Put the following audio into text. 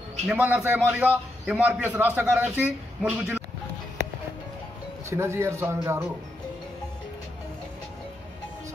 నిమ్మల నరసయ్య మాదిగ, ఎంఆర్పిఎస్ రాష్ట్ర కార్యదర్శి, ములుగు జిల్లా. చిన్నజీయర్ స్వామి గారు.